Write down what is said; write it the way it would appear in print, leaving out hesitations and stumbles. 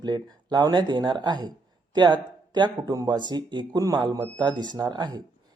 Plate लावण्यात येणार आहे. त्यात त्या कुटुंबाची एकूण मालमत्ता दिसणार आहे.